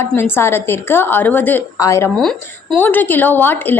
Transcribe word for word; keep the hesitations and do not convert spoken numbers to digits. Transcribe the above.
மின்சாரத்திற்கு அறுபது ஆயிரமும், மூன்று கிலோவாட்.